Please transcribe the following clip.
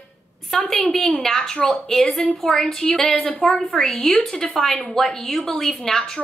Something being natural is important to you, then it is important for you to define what you believe natural